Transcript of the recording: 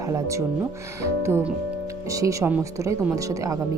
ঢালার জন্য। তো সেই সমস্তটাই তোমাদের সাথে আগামী।